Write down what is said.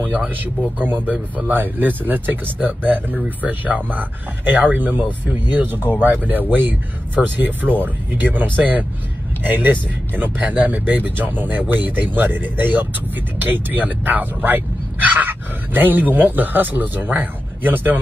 Y'all, it's your boy Grandma Baby for life. Listen, let's take a step back. Let me refresh y'all mind. Hey, I remember a few years ago, right when that wave first hit Florida. You get what I'm saying? Hey, listen, and them pandemic baby jumped on that wave. They mudded it. They up 250K, 300,000, right? Ha! They ain't even want the hustlers around. You understand what